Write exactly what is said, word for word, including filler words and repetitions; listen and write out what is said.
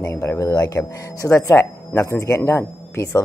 Name, but I really like him. So that's that. Nothing's getting done. Peace, love.